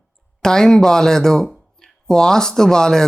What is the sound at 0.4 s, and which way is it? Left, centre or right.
Speech, centre.